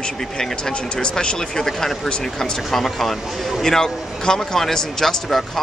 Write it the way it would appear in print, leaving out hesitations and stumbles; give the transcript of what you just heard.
Should be paying attention to, especially if you're the kind of person who comes to Comic-Con. You know, Comic-Con isn't just about